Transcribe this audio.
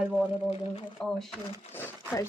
Water ball going like, oh shit.